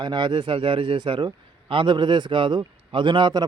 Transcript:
ఆయన ఆదేశాలు జారీ చేశారు. ఆంధ్రప్రదేశ్ కాదు, అధునాతన.